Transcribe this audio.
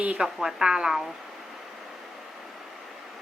กับหัวตาเรา